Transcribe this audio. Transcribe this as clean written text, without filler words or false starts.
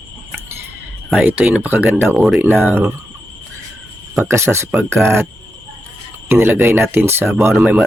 Ito ay napakagandang uri ng pagkasa sapagkat inilagay natin sa baon na may